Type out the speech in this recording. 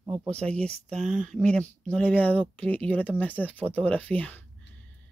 Oh, pues ahí está. Miren, no le había dado clic. Yo le tomé esta fotografía.